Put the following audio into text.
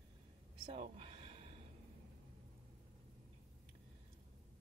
So.